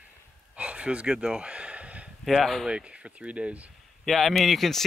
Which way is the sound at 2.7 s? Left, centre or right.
Right.